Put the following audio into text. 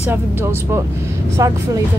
7 does, but thankfully the